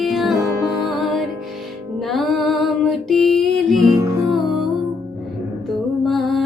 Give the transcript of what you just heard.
আমার নামটি লিখো তোমার।